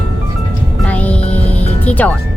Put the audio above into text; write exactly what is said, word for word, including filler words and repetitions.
ในที่จอด